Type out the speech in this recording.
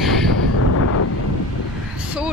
So.